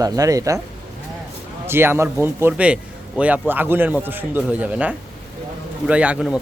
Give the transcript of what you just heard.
না রে, এটা যে আমার বোন পরবে ওই আপু আগুনের মতো সুন্দর হয়ে যাবে না, পুরাই আগুনের মতো।